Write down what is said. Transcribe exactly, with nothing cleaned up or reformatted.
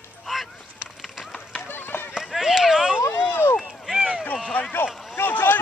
There you go. Go, Johnny, go! Go, Johnny!